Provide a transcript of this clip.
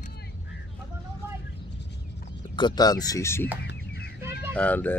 Katan CC, and